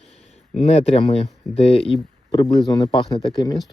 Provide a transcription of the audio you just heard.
Нетрями, де і приблизно не пахне таким.